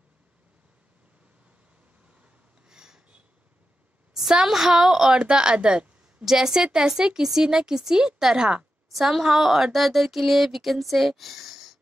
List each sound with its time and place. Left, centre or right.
2.7 s a sound: centre
4.1 s speech: centre
6.2 s speech: centre